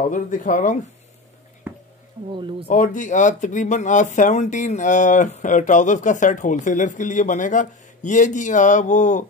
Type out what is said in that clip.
Trouser दिखा रहा हूँ वो लूज। और जी तकरीबन 17 ट्राउजर्स का सेट होलसेलर्स के लिए बनेगा। ये जी वो।